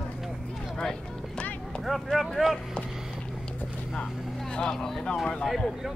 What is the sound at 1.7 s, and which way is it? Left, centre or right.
Vehicle, left.